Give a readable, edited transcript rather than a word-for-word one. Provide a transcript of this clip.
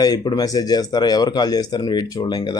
ఎప్పుడు మెసేజ్ చేస్తారో, ఎవరు కాల్ చేస్తారని వెయిట్ చూడలేం కదా.